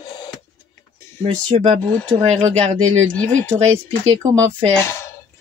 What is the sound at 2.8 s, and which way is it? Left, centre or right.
Speech, centre.